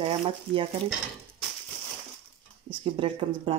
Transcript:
ज़ाया मत किया करें। इसकी ब्रेड क्रम्स बना।